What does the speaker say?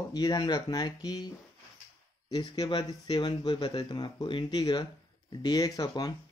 ये ध्यान में रखना है कि इसके बाद 7 बता देता हूँ मैं आपको, integral dx upon.